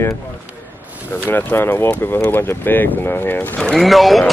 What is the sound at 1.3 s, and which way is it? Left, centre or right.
Speech, left.